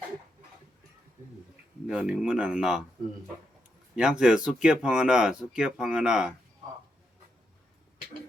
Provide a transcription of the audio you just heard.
เดี๋ยวนี้มันนั่นเนาะ ยังเสียสุเกียบพังนะ สุเกียบพังนะ